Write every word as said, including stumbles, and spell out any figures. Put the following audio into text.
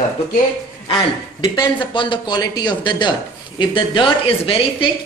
Okay, and depends upon the quality of the dirt. If the dirt is very thick,